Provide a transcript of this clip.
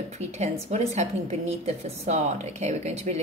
Pretense. What is happening beneath the facade? Okay, we're going to be